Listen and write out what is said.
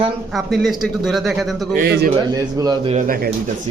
আপনি লেজটা একটু ধরে দেখা দেন তো। এই যে ভাই, লেজগুলো ধরে দেখাই দিতেছি।